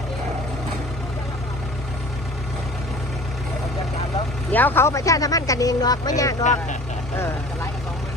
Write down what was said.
เดี๋ยวเขาประชาสัมพันธ์กันเองดอกไม่ยากดอก เออ